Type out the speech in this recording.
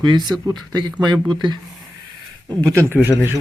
Тут, так як має бути. Ну, в будинку вже не живу.